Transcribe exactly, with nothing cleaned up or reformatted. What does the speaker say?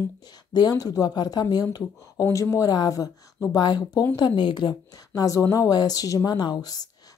Dentro do apartamento onde morava, no bairro Ponta Negra, na zona oeste de Manaus.